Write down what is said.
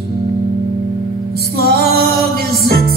As long as it's